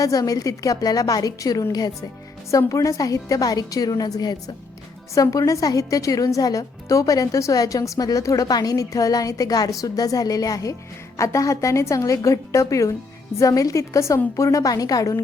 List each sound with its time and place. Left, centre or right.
0.0 s a woman's voice: left
2.5 s a woman's voice: left
5.1 s a woman's voice: left